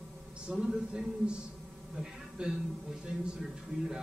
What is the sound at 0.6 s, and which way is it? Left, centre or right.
A man's voice, centre.